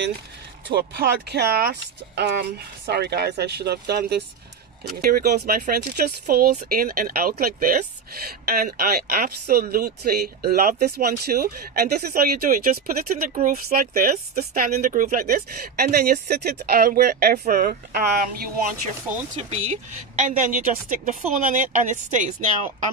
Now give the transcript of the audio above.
To a podcast. Sorry guys, I should have done this. Here it goes, my friends. It just folds in and out like this, and I absolutely love this one too. And this is how you do it. Just put it in the grooves like this, the stand in the groove like this, and then you sit it wherever you want your phone to be, and then you just stick the phone on it and it stays. Now,